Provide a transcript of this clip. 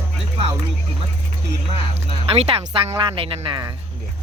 ได้เปล่าลูกขึ้นมาตื่นมาอาบน้ำ อามีตามสั่งร้านใดนั่นนา